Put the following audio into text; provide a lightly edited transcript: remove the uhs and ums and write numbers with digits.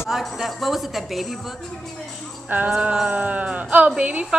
What was it, that baby book? Oh, Baby.